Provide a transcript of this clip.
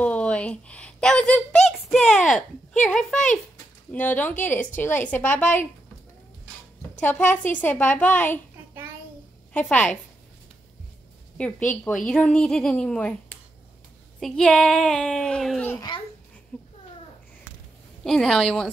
Boy. That was a big step. Here, high five. No, don't get it. It's too late. Say bye-bye. Tell Patsy, say bye-bye. High five. You're a big boy. You don't need it anymore. Say yay. And now he wants.